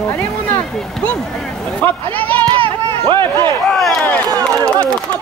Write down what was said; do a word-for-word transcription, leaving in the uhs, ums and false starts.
Allez, Romain. Boum. Frappe. Allez, ouais, ouais, Pierre. Ouais.